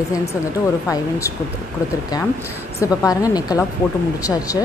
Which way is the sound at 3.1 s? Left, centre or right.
Centre.